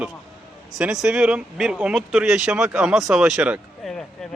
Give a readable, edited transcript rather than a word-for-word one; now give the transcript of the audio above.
Seni seviyorum. Bir umuttur yaşamak ama savaşarak. Evet.